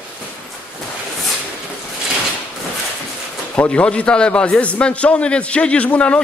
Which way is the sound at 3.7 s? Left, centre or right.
Centre.